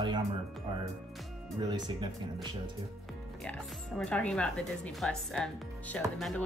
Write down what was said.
Body armor are really significant in the show too. Yes, and we're talking about the Disney Plus show, The